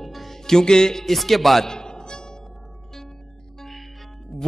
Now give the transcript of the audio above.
क्योंकि इसके बाद।